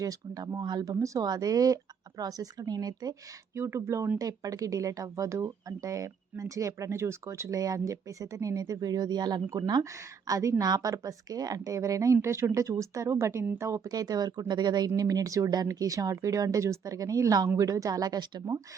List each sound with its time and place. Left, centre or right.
0.0 s speech: right
1.2 s speech: right
3.5 s speech: right
4.2 s speech: right
10.2 s speech: right
12.1 s speech: right
13.8 s speech: right